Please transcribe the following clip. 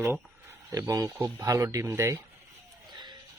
এবং খুব ভালো ডিম দেয়।